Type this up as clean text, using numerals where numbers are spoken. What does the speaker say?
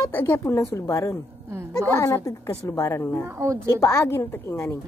Gyapon ng sulbaron. Tagaan nato kasulbaran nga. Mao jud. Ipaagi na tag inganing.